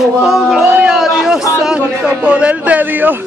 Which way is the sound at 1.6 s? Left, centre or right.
Centre.